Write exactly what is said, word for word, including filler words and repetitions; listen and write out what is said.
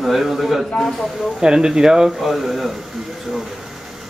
Nee, want dan gaat Ja, dan doet hij dat ook. Oh ja, ja, dat doet hetzelfde.